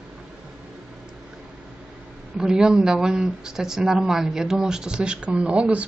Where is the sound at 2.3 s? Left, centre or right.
Centre.